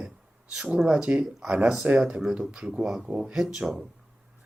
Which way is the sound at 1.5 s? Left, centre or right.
Centre.